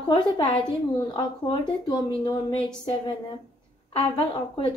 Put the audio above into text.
آکورد بعدیمون آکورد دو مینور major 7. اول آکورد.